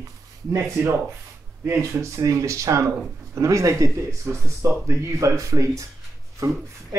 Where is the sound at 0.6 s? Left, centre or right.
Right.